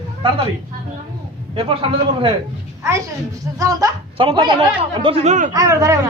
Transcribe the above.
তাড়াতাড়ি। এরপর সামনে যাবো। হ্যাঁ। আই যাও তো। সামান তাড়াতাড়ি, আমি ধরছি না। আই ধরে।